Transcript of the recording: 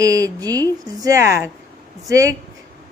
A G zag, zig.